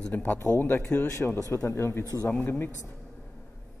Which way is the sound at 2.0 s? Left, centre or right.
Left.